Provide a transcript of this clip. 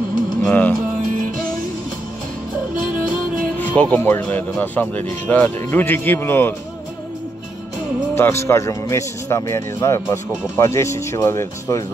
Да. Сколько можно это на самом деле ждать? Люди гибнут, так скажем, в месяц там, я не знаю, поскольку по 10 человек, 100.